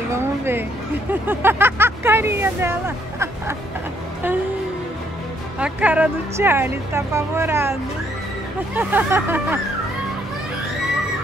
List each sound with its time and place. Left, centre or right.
0.1 s a sound: centre
1.2 s speech: centre
5.6 s speech: centre
8.7 s speech: centre